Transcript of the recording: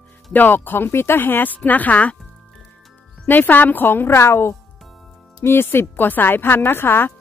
ดอกของปีเตอร์แฮสนะคะ ในฟาร์มของเรา มี10กว่าสายพันธุ์นะคะ